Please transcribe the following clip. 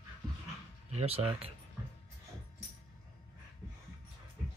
Air sac.